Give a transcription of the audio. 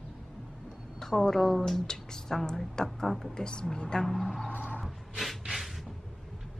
더러운 책상을 닦아보겠습니다.